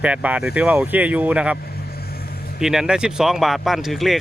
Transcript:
8 บาทถือว่าโอเคอยู่นะครับ ปีนั้นได้ 12 บาทปั้นถือเลข